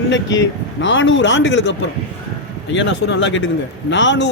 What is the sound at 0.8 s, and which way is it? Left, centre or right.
Speech, left.